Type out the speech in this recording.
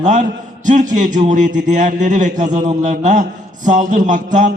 Türkiye Cumhuriyeti değerleri ve kazanımlarına saldırmaktan.